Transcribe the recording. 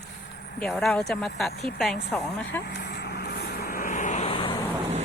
เดี๋ยวเราจะมาตัดที่แปลง2นะคะ